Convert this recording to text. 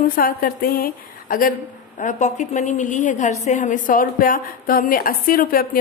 अनुसार करते हैं। अगर पॉकेट मनी मिली है घर से हमें 100 रुपया, तो हमने 80 रुपये अपने।